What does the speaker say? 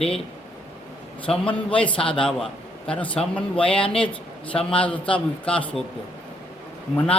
समन्वय साधावा, कारण समन्वयानेच समाजाचा विकास होतो. मना.